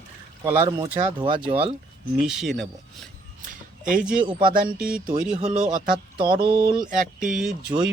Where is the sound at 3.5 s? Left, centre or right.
Right.